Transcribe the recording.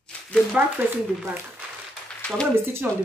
The back facing the back. So I'm going to be stitching on the